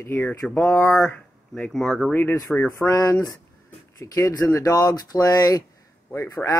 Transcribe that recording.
Here at your bar, make margaritas for your friends, let your kids and the dogs play, wait for